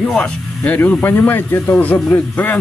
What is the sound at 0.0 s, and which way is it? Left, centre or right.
Speech, centre.